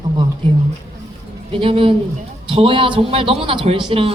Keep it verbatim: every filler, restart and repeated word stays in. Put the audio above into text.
것 같아요. 왜냐면 저야 정말 너무나 절실한.